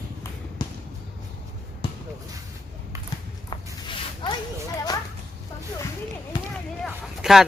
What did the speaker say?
เอ้ยอะไรวะ2-0ไม่เห็นง่ายๆเลยเหรอ ถ้า